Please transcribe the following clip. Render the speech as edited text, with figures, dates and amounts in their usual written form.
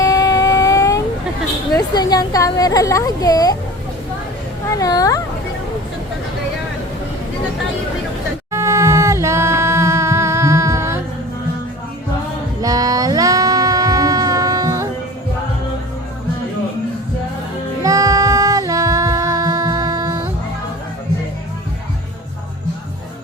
Gusto niyang camera lagi. Ano? La la. La la. La la.